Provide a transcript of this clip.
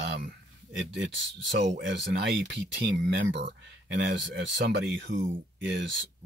It's so as an IEP team member and as somebody who is